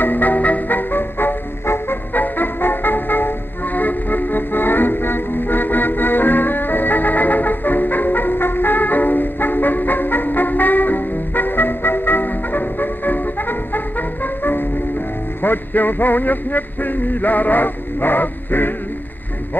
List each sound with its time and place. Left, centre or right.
0.0 s music: left